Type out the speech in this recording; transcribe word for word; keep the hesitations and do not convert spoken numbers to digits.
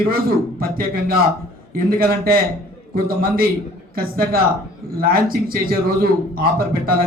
ఈరోజు ప్రత్యేకంగా ఎందుకనంటే కొంతమంది ఖచ్చితంగా లాంచింగ్ చేసే రోజు ఆఫర్ పెట్టాలని.